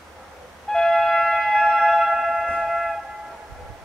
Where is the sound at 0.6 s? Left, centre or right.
Centre.